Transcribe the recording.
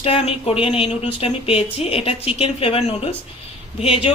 আমি কোরিয়ান এই নুডলসটা আমি পেয়েছি। এটা chicken flavour noodles, ভেজও।